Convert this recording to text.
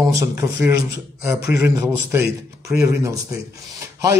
And confirms prerenal state. High